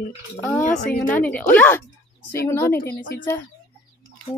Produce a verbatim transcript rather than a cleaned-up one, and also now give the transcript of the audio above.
Ah, singon na ni. Ula! Singon na ni din si Ja.